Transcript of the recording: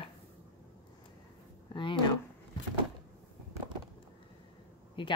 I know. You got